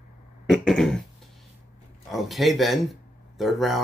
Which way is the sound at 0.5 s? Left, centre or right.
Centre.